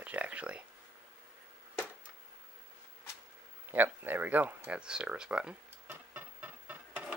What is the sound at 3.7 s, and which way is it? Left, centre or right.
Speech, right.